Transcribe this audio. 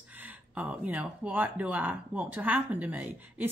You know, what do I want to happen to me?